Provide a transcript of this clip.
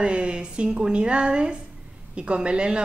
De 5 unidades y con Belén.